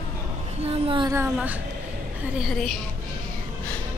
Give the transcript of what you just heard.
Rama Rama Hare Hare.